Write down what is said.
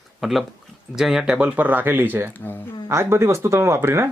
મતલબ જે અહીંયા ટેબલ પર રાખેલી છે, આ જ બધી વસ્તુ તમે વાપરી ને?